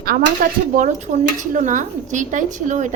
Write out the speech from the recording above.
আমার কাছে বড় ছন্নি ছিল না, যেটাই ছিল এটা।